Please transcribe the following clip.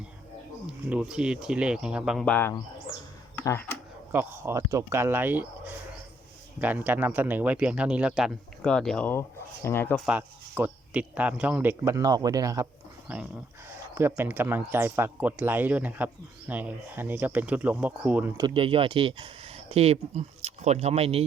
ดูที่เลขนะครับบางๆ อ่ะก็ขอจบการไลฟ์ การนำเสนอไว้เพียงเท่านี้แล้วกัน ก็เดี๋ยวยังไงก็ฝากกดติดตามช่องเด็กบ้านนอกไว้ด้วยนะครับ เพื่อเป็นกำลังใจฝากกดไลค์ด้วยนะครับ อันนี้ก็เป็นชุดหลวงพ่อคูณชุดย่อยๆ ที่ คนเขาไม่นิ